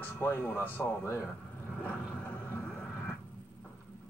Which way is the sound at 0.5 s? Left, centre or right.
Left.